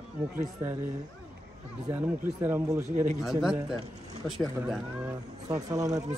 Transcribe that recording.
Muxlislari, bizani muxlislar ham bo'lishi kerak ichida. Albatta. Toshkentda. Sog' salomat.